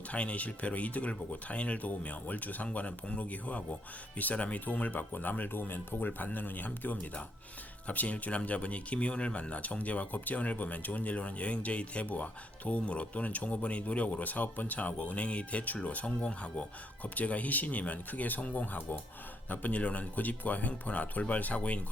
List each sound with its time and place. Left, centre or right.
0.1 s speech: left